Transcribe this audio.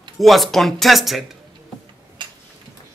Who has contested.